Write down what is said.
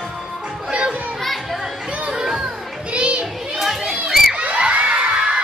2, 3.